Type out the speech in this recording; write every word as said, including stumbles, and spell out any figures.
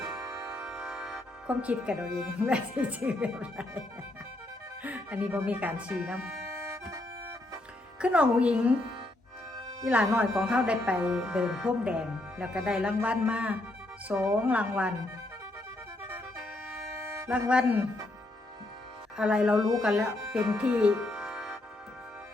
ความคิดกันเอาเองว่าสิชื่อแบบไหน อันนี้บ่มีการชี้นำคือน้องอุ๋งอิ๋ง อีหลาน้อยของเฮาได้ไปเดินพรมแดง แล้วก็ได้รางวัลมาสองรางวัล รางวัล อะไรเรารู้กันแล้ว เป็นที่